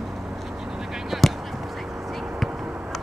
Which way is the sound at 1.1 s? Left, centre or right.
Centre.